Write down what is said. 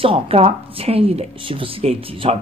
史学家车伊尼舒夫斯基指出。